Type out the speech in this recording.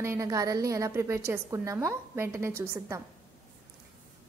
గారెల్ని ఎలా ప్రిపేర్ చేసుకున్నామో వెంటనే చూసిద్దాం.